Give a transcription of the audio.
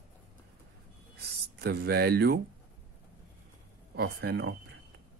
The value of an operand.